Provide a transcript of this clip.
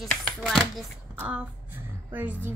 Just slide this off. Where's the